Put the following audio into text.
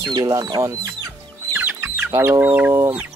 9 ons. Kalau